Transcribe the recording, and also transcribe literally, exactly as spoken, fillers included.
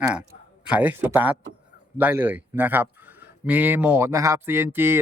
อ่าไขสตาร์ท ได้เลยนะครับ มีโหมดนะครับ ซี เอ็น จี